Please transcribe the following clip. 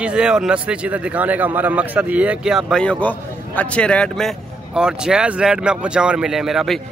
चीज़ें और नस्ली चीज़ें दिखाने का हमारा मकसद ये है कि आप भाइयों को अच्छे रेट में और जायज़ रेट में आपको जानवर मिले मेरा भाई।